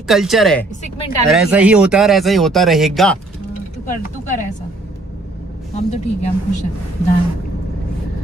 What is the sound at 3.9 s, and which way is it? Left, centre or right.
Speech, left.